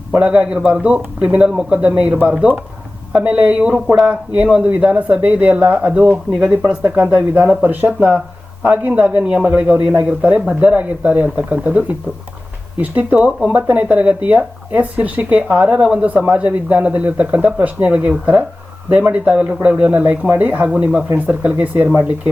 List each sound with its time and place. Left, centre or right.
0.1 s a man's voice: right
12.8 s speech: right
19.6 s speech: right
20.7 s speech: centre